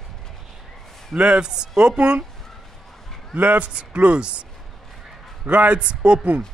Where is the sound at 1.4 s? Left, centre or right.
Centre.